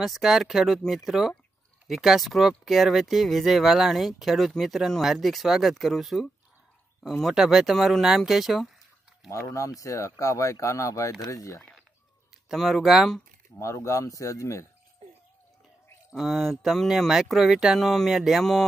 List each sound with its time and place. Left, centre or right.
0.0 s speech: centre
9.3 s speech: left
12.4 s speech: centre
13.6 s speech: left
16.1 s speech: centre